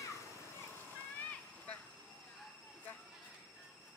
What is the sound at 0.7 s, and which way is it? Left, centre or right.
Cat, centre.